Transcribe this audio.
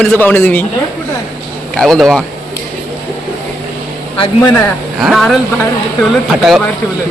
पाहुणे तुम्ही काय बोलतो वा? आगमन आहे. हा? नारळ बाहेर ठेवलं, बाहेर ठेवलं.